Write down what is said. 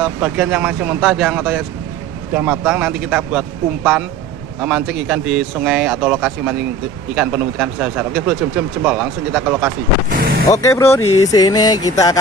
Bagian yang masih mentah yang atau yang sudah matang nanti kita buat umpan mancing ikan di sungai atau lokasi mancing ikan penuh ikan besar-besar. Oke bro, jom jempol, langsung kita ke lokasi. Oke bro, di sini kita akan